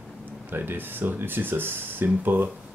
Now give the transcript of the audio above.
Like this. So this is a simple